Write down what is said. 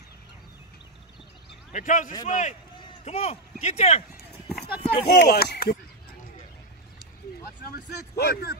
Here comes this way. Come on, get there. Good pull. Watch number 6, Parker.